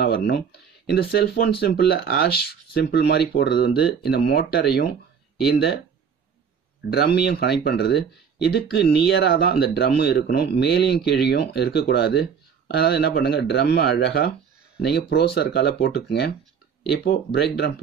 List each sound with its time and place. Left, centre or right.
0.0 s speech: left
6.9 s speech: left